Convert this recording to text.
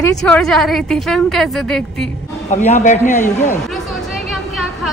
छोड़ जा रही थी, फिल्म कैसे देखती। अब यहाँ बैठने आई हो क्या? हम सोच रहे हैं कि हम क्या खा।